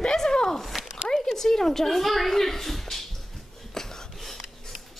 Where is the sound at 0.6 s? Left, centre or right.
Centre.